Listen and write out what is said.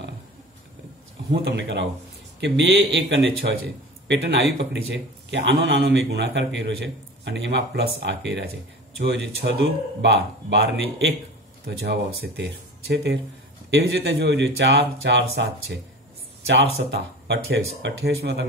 હું તમને કરાવું કે 2, 1 અને 6 છે. પેટર્ન આવી પકડી છે કે આનો નાનો મેં ગુણાકાર કર્યો છે અને એમાં પ્લસ આ કર્યા છે. જો જે 6 દુ 12, 12 ને 1 તો જવાબ આવશે 13 છે, 13. એવી જ રીતે જોયું જોઈએ 4 4 7 છે, 4 સત્તા 28, 28માં તમે.